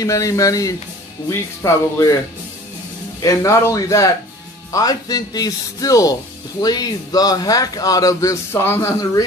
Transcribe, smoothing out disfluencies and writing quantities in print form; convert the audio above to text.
Many, many weeks probably. And not only that, I think they still play the heck out of this song on the